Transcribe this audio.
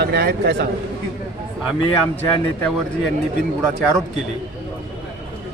मागण्या आहेत, काय सांगा? आम्ही आमच्या नेत्यावर जी यांनी बिनबुडाचे आरोप केले.